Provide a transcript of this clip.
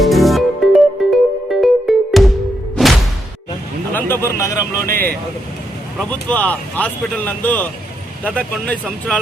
అనంతపురం నగరంలోని ప్రభుత్వ హాస్పిటల్ నందు గత కొన్ని సంవత్సరాల.